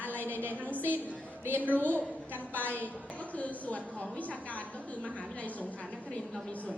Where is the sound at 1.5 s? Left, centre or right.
Left.